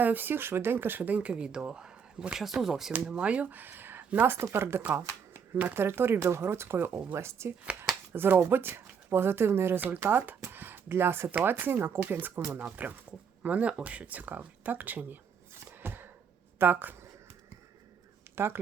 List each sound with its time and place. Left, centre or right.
0.0 s speech: right; by 2.9 s centre
2.9 s speech: centre; by 12.5 s right
12.5 s speech: right
15.6 s a sound: right
16.6 s speech: right
18.3 s speech: right